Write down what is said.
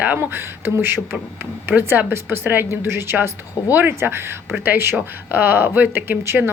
Тему, тому що про це безпосередньо дуже часто говориться, про те, що ви таким чином.